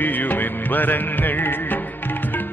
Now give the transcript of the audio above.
വരങ്ങൾ.